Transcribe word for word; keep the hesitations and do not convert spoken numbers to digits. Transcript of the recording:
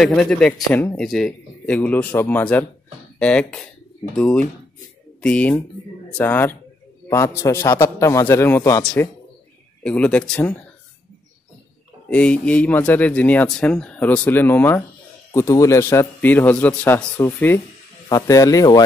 এখানে যে দেখছেন এই যে এগুলো সব মাজার, এক দুই তিন চার পাঁচ ছয় সাত আটটা মাজারের মতো আছে। এগুলো দেখছেন। এই এই মাজারে যিনি আছেন রসুলে নোমা কুতুবুল এরশাদ পীর হজরত শাহ সুফি ফাতে আলী।